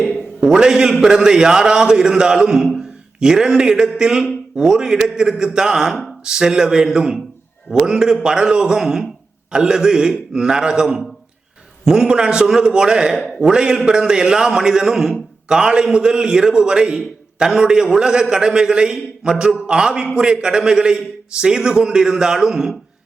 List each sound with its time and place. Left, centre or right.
0.4 s a man's voice: centre